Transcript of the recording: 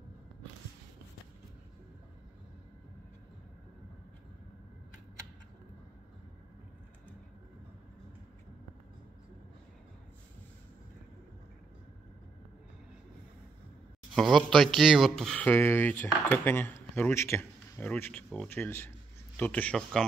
Вот такие вот эти, как они, ручки получились. Тут еще в